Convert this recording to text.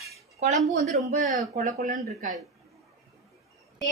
குழம்பு வந்து ரொம்ப கொல கொலன்னு இருக்காது.